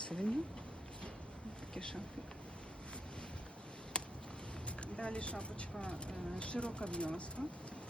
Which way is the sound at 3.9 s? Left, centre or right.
Left.